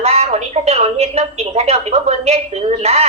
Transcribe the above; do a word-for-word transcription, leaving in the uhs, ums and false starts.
ล่างวันนี้เขาเจ้าเฮ็ดแล้วกินเขาเจ้าสิมาเบิ่งยายตือนะ